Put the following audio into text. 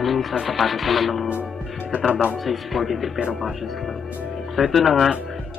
Yung sa sapatos naman ng katrabaho ko sa sport, hindi, pero kasya sila. So ito na nga.